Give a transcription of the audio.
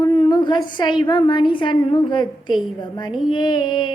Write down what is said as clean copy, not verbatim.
உன்முக Saivamani சண்முகத் தெய்வமணியே.